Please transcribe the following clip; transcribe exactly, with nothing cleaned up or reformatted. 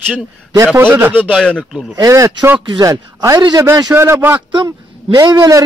İçin depoda Depoda da. da dayanıklı olur. Evet, çok güzel. Ayrıca ben şöyle baktım, meyveleri